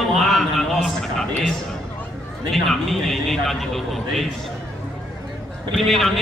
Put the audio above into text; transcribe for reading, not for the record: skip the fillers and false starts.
Há na nossa cabeça, nem na minha e nem na de Dr. Davidson, primeiramente,